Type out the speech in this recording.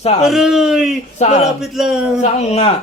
Saan? Aray! Saan? Malapit lang. Saan nga?